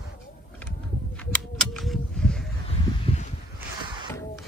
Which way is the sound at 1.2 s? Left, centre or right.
Centre.